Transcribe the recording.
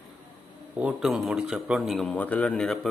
போட்டு முடிச்சப்புறம் நீங்கள் முதல்ல நிரப்ப.